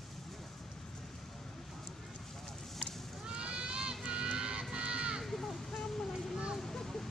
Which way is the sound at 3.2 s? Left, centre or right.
Right.